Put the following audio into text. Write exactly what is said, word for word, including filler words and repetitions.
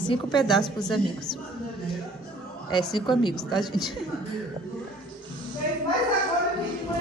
Cinco pedaços pros amigos. É, cinco amigos, tá, gente?